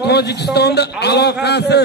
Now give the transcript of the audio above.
Tojikistonda aloqasi.